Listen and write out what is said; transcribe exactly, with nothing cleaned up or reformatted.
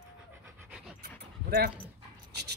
Go down.